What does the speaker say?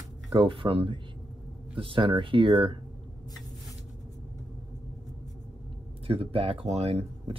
Go from the center here to the back line, which